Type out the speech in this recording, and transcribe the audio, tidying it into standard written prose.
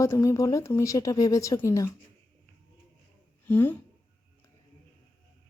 তুমি বলো, তুমি সেটা ভেবেছো কি না? হুম।